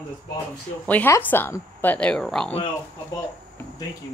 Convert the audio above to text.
We have some, but they were wrong. Well, I bought dinky.